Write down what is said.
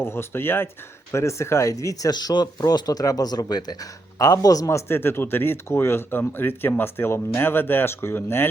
Довго стоять, пересихають. Дивіться, що просто треба зробити. Або змастити тут рідким мастилом, не ведешкою, не